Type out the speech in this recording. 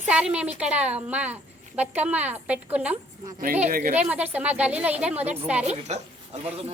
ఈసారి మేము ఇక్కడ మా బతుకమ్మ పెట్టుకున్నాం. ఇదే మొదటిసారి మా గల్లీలో, ఇదే మొదటిసారి.